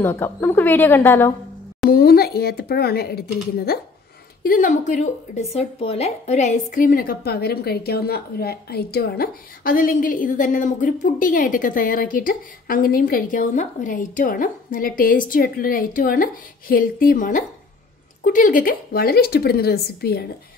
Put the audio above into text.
നോക്കാം. നമുക്ക് വീഡിയോ കണ്ടാലോ? 3 ഏത്തപ്പഴമാണ് എടുത്തിരിക്കുന്നത്. ഇത് നമുക്കൊരു ഡെസേർട്ട് പോലെ ഒരു ഐസ്ക്രീമിനൊക്കെ പകരം കഴിക്കാവുന്ന ഒരു ഐറ്റമാണ്. അതല്ലെങ്കിൽ ഇത് തന്നെ നമുക്കൊരു പുഡിംഗ് ആയിട്ടൊക്കെ തയ്യാറാക്കിയിട്ട് അങ്ങനെയും കഴിക്കാവുന്ന ഒരു ഐറ്റമാണ്. നല്ല ടേസ്റ്റി ആയിട്ടുള്ളൊരു ഐറ്റമാണ്, ഹെൽത്തിയുമാണ്. കുട്ടികൾക്കൊക്കെ വളരെ ഇഷ്ടപ്പെടുന്ന റെസിപ്പിയാണ്.